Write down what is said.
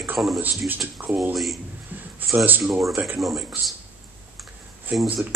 Economist used to call the first law of economics. Things that